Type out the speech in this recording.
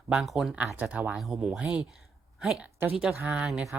บางคนอาจจะถวายหัวหมูให้เจ้าที่เจ้าทางนะครับ